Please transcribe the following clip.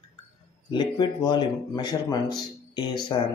Liquid volume measurements is an